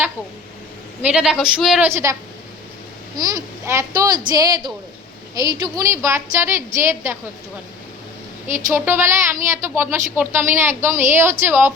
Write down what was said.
দেখো মেয়েটা দেখো শুয়ে রয়েছে, দেখো। এত জেদ ওর, এইটুকুনি বাচ্চাদের জেদ দেখো একটুখানি। এই ছোটোবেলায় আমি এত বদমাশি করতামই না একদম। এ হচ্ছে।